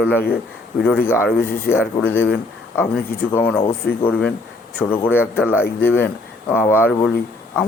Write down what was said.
লাগে ভিডিওটিকে আরও বেশি শেয়ার করে দেবেন। আপনি কিছু কমেন্ট অবশ্যই করবেন, ছোটো করে একটা লাইক দেবেন। আবার বলি।